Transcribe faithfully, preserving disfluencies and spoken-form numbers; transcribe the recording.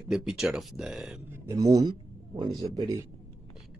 The picture of the, the moon. One is a very